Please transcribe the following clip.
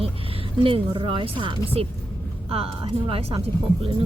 130 136 หรือ